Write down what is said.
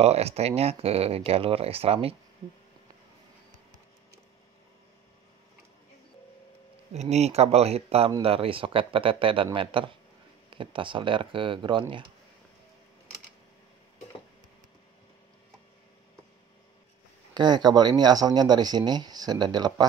ST-nya ke jalur extra mic. Ini kabel hitam dari soket PTT dan meter. Kita solder ke ground ya. Oke, kabel ini asalnya dari sini, sudah dilepas.